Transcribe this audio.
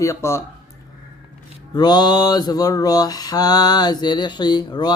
র জবর র, হা জের হি, র।